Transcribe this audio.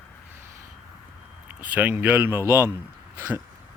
Sen gelme ulan.